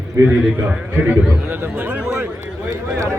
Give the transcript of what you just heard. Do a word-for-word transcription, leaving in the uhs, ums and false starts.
വേദിയിലേക്ക് ക്ഷണിക്കുന്നു.